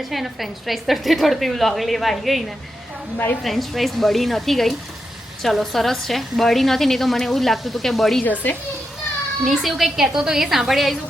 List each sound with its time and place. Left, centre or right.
0.0 s a woman's voice: centre
3.4 s a woman's voice: centre
8.2 s speech: left
9.4 s a woman's voice: centre